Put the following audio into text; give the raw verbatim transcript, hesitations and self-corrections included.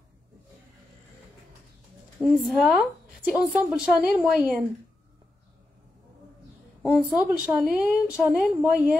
نزهه أختي ensemble Chanel moyen، ensemble Chanel Chanel moyen.